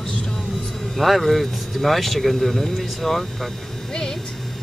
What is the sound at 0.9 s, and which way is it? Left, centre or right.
Speech, centre.